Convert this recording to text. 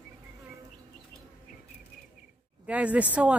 Guys, the sour